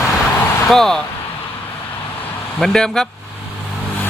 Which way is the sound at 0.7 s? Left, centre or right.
Centre.